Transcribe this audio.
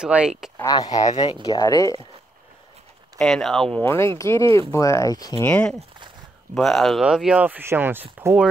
Like, I haven't got it. And I want to get it, but I can't. But I love y'all for showing support.